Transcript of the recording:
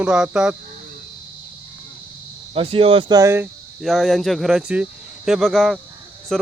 राहतात. अशी अवस्था आहे यांच्या घराची. हे बघा. सर्व.